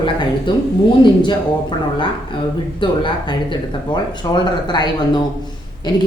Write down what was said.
കഴുത്തും 3 inch ഓപ്പണുള്ള വിഡ്ത്തുള്ള കഴുത്തെടുത്തപ്പോൾ shoulder എത്ര ആയി വന്നു? എനിക്ക്.